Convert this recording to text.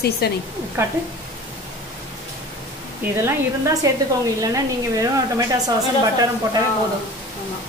Seasoning. காட்டு. இதெல்லாம் இருந்தால் சேர்த்துக்கோங்க, இல்லைன்னா நீங்கள் வெறும் டொமேட்டோ சாஸும் பட்டரும் போட்டாலே போதும். ஆமாம்.